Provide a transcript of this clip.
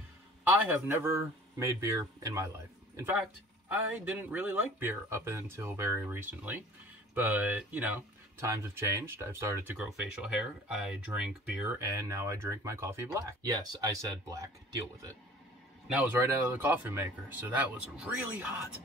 I have never made beer in my life. In fact, I didn't really like beer up until very recently, but you know, times have changed. I've started to grow facial hair. I drink beer, and now I drink my coffee black. Yes, I said black. Deal with it. That was right out of the coffee maker, so that was really hot.